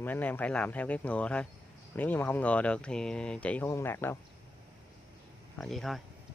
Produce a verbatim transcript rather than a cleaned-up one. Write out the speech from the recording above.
Mấy anh em phải làm theo cái ngừa thôi, nếu như mà không ngừa được thì chị cũng không nạt đâu. Vậy thôi.